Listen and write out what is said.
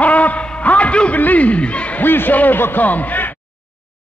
I do believe we shall overcome.